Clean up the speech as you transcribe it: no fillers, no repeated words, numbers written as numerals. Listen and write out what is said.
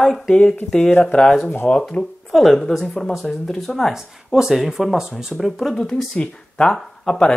Vai ter que ter atrás um rótulo falando das informações nutricionais, ou seja, informações sobre o produto em si, tá? Aparece.